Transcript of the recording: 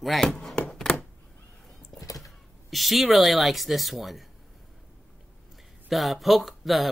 Right. She really likes this one. The